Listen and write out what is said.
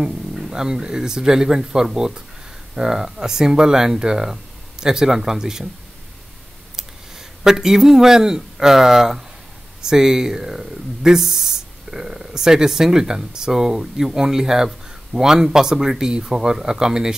Is relevant for both a symbol and epsilon transition. But even when say this set is singleton, so you only have one possibility for a combination.